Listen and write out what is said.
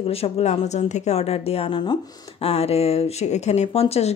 এগুলো সবগুলো আমাজন থেকে অর্ডার দিয়ে আনানো। আর এখানে 50।